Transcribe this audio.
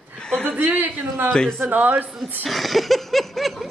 O da diyor ya Kenan abi, Thanks. sen ağırsın diyor.